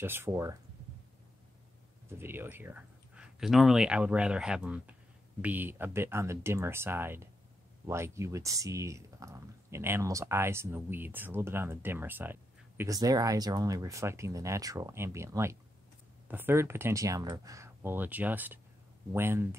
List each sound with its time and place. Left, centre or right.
0.0 s speech: centre
2.0 s speech: centre